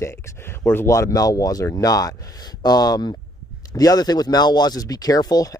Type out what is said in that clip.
Whereas a lot of Malinois are not. The other thing with Malinois is be careful.